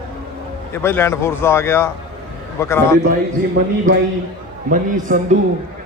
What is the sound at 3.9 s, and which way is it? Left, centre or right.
A man's voice, right.